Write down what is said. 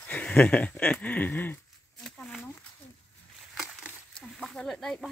កាន់អានោះបោះទៅលើដីបោះ។